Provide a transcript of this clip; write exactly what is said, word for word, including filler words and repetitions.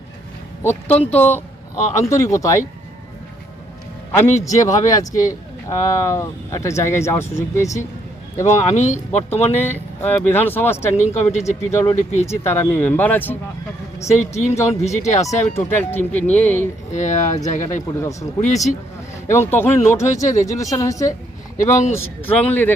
অত্যন্ত আ, আন্তরিকতায় আমি যেভাবে আজকে আহ, একটা জায়গায় যাওয়ার সুযোগ পেয়েছি এবং আমি বর্তমানে আহ, বিধানসভা স্ট্যান্ডিং কমিটি যে পিডব্লিউডি পেয়েছি, তার আমি মেম্বার আছি। সেই টিম যখন ভিজিটে আসে, আমি টোটাল টিমকে নিয়ে এই আহ, জায়গাটায় পরিদর্শন করিয়েছি এবং তখনই নোট হয়েছে, রেজুলেশন হয়েছে এবং স্ট্রংলি।